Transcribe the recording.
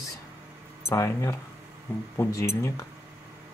Таймер, будильник.